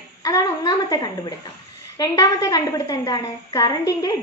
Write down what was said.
അതാണ് ഒന്നാമത്തെ കണ്ടുപിടുത്തം. രണ്ടാമത്തെ കണ്ടുപിടുത്തം എന്താണ്? കറണ്ടിന്റെ